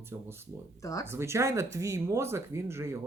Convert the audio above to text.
Цьому слові. Так. Звичайно, твій мозок, він же його.